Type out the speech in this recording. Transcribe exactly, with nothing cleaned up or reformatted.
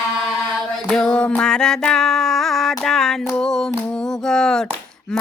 જો મારા દાદાનો મુગટ.